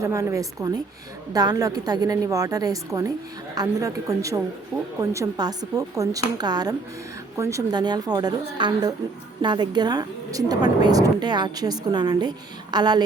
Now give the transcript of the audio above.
మిశ్రమాన్ని వేసుకొని దానిలోకి తగినన్ని వాటర్ వేసుకొని అందులోకి కొంచెం ఉప్పు, కొంచెం పసుపు, కొంచెం కారం, కొంచెం ధనియాల పౌడరు అండ్ నా దగ్గర చింతపండు పేస్ట్ ఉంటే యాడ్ చేసుకున్నానండి. అలా.